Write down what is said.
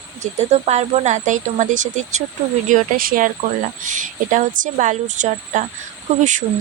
যেতে তো পারবো না, তাই তোমাদের সাথে ছোট্ট ভিডিওটা শেয়ার করলাম। এটা হচ্ছে বালুর চরটা, খুবই সুন্দর।